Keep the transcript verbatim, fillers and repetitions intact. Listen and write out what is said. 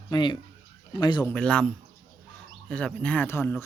ไม่ ไม่ส่งเป็นลำ จะสับเป็นห้าท่อนลูก